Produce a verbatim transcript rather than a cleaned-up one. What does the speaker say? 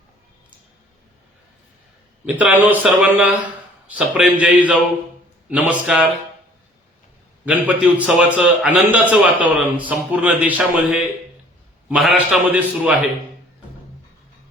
मित्रांनो, सर्वांना सप्रेम जय जिजाऊ, नमस्कार. गणपती उत्सवाचं आनंदाचं वातावरण संपूर्ण देशामध्ये, महाराष्ट्रामध्ये सुरू आहे.